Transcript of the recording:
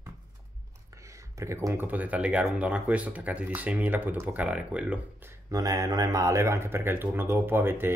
Perché comunque potete allegare un dono a questo, attaccate di 6000, poi dopo calare quello. Non è male, anche perché il turno dopo avete